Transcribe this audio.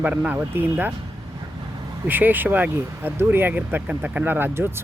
ಚೇಂಬರ್ನ ವತಿಯಿಂದ ವಿಶೇಷವಾಗಿ ಅದ್ಧೂರಿಯಾಗಿರ್ತಕ್ಕಂಥ ಕನ್ನಡ ರಾಜ್ಯೋತ್ಸವ.